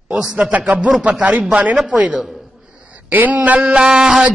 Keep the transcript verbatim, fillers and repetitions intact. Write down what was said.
اوس د تکبر په تعریف باندې نه پوهېده. ان الله.